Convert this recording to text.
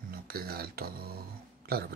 No queda del todo claro.